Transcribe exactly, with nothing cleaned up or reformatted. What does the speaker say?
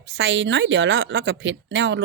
ใส่น้อยเดียวแล้วแล้วก็เผ็ดแนว